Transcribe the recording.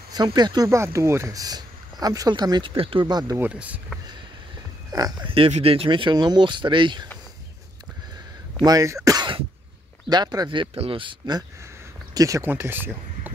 São perturbadoras, absolutamente perturbadoras. Evidentemente eu não mostrei, mas dá para ver pelos, né, o que que aconteceu.